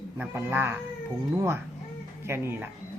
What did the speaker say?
น้ำปลาร้าผงนัวแค่นี้ล่ะ